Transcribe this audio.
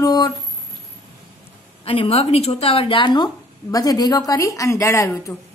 લોટ અને મગની છોતાવાળી દાળનો બધે ભેગો કરી અને દળાવ્યો હતો.